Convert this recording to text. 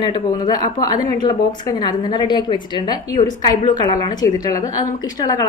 പോകുന്നത്. അപ്പോൾ അതിന് വേണ്ടിയിട്ടുള്ള ബോക്സ് ഞാൻ ആദ്യം തന്നെ റെഡിയാക്കി വെച്ചിട്ടുണ്ട്. ഈ ഒരു സ്കൈ ബ്ലൂ കളറിലാണ് ചെയ്തിട്ടുള്ളത്. അത് നമുക്ക് ഇഷ്ടമുള്ള കളർ.